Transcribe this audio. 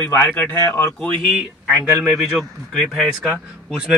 Wire cut है और कोई ही एंगल में भी जो ग्रिप है इसका उसमें।